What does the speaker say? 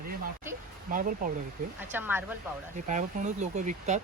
हे marble powder येते. अच्छा, मार्बल पावडर. हे फायबर म्हणूनच लोक विकतात.